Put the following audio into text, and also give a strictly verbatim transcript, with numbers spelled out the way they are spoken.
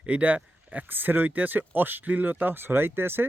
এইটা একসের হইতে আছে, অশ্লীলতা ছড়াইতে আছে।